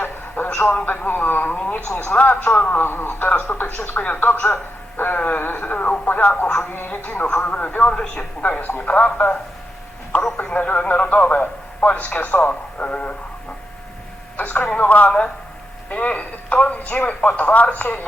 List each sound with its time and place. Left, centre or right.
0.0 s a sound: left
0.9 s speech: left
6.4 s speech: left
10.1 s telephone: left
10.5 s speech: left
12.5 s speech: left
14.3 s telephone: left
14.8 s speech: left